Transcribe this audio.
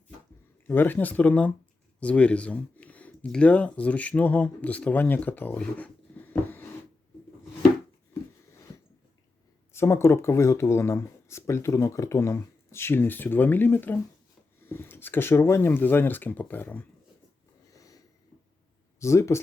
Верхня сторона з вирізом для зручного доставання каталогів. Сама коробка виготовлена з палітурного картоном щільністю 2 мм з кашируванням дизайнерським папером. З